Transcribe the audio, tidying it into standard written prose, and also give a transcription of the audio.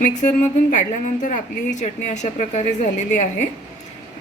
मिक्सरमधून काढल्यानंतर आपली ही चटणी अशा प्रकारे झालेली आहे.